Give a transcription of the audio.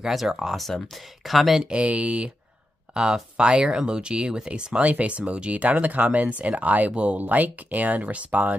You guys are awesome. Comment a fire emoji with a smiley face emoji down in the comments, and I will like and respond.